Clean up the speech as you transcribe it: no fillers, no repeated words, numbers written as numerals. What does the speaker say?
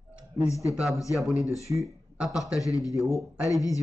N'hésitez pas à vous y abonner dessus, à partager les vidéos, à les visionner.